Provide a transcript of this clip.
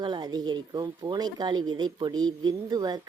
அதிகரிக்கும். பூனைக்காளி விதைப்பொடி விந்துவை.